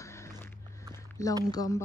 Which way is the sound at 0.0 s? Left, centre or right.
Centre.